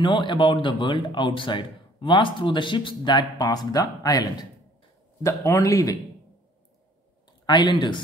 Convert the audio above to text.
Know about the world outside was through the ships that passed the island. The only way. Islanders.